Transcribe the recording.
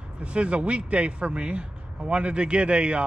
This is a weekday for me. I wanted to get a